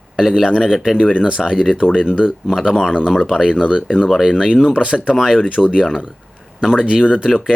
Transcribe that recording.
അല്ലെങ്കിൽ അങ്ങനെ കെട്ടേണ്ടി വരുന്ന സാഹചര്യത്തോട് എന്ത് മതമാണ് നമ്മൾ പറയുന്നത് എന്ന് പറയുന്ന ഇന്നും പ്രസക്തമായ ഒരു ചോദ്യമാണത്. നമ്മുടെ ജീവിതത്തിലൊക്കെ.